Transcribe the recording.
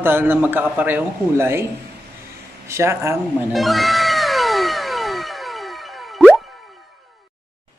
Na magkakaparehong kulay, siya ang mananalo.